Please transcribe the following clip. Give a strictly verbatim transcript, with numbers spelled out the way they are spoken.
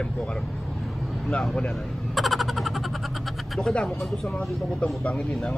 Ko karon. Na ako na na. Do kadamo kanto sa mga dito butang-butang hindi na.